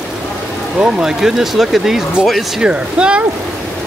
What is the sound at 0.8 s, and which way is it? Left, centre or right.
Speech, centre.